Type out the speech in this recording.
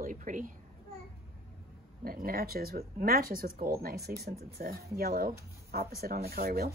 Really pretty. And it matches with gold nicely since it's a yellow opposite on the color wheel.